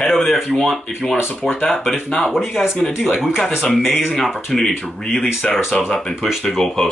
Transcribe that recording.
Head over there if you want to support that. But if not, what are you guys going to do? Like, we've got this amazing opportunity to really set ourselves up and push the goalposts.